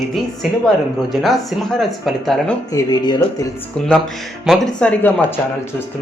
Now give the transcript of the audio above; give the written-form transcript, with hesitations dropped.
ఇది శనివారం రోజున సింహరాశి ఫలితాలను ఈ వీడియోలో తెలుసుకుందాం. మొదటిసారిగా మా ఛానల్ చూస్తున్న